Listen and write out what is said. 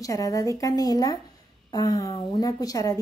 Cucharada de canela, una cucharadita.